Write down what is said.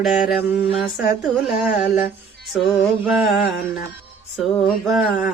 చూడరమ్మ సతులాల శోభాన శోభాన.